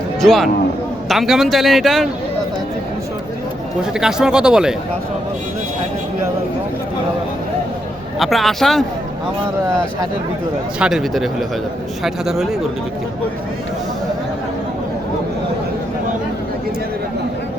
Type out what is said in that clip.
জোয়ান। দাম কেমন চাইলেন এটা? 65। কাস্টমার কত বলে? আপনার আশা? আমার 60-এর ভিতরে। 60-এর ভিতরে হলে হয়ে যাবে। 60,000 হলে গরুটি বিক্রি হবে।